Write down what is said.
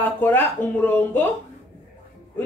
Akora umurongo.